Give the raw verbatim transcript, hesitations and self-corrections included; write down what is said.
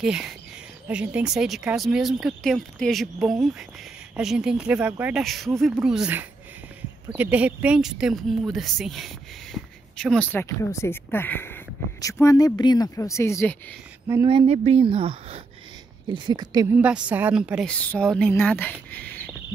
Porque a gente tem que sair de casa mesmo que o tempo esteja bom, a gente tem que levar guarda-chuva e brusa, porque de repente o tempo muda assim. Deixa eu mostrar aqui pra vocês que tá tipo uma neblina pra vocês verem, mas não é neblina, ó. Ele fica o tempo embaçado, não parece sol nem nada.